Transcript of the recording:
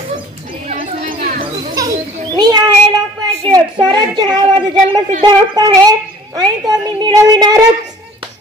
मी आहे लोकमान्य टिळक. स्वराज्य हा माझा जन्मसिद्ध हक्क आहे आणि तो मी मिळविणारच.